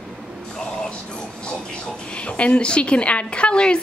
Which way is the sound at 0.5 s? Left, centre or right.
Centre.